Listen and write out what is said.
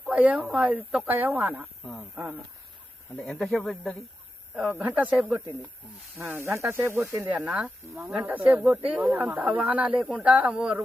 ఏం తొక్క ఏం వాన. అంటే ఎంతసేపు అవుతుంది? గంట సేపు కొట్టింది. గంట సేపు కొట్టింది అన్న. గంట సేపు కొట్టి అంత వాన లేకుండా.